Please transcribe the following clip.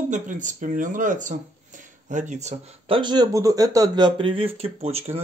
В принципе, мне нравится, годится. Также я буду это для прививки почки.